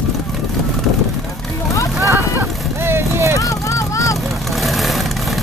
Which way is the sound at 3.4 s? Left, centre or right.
Left.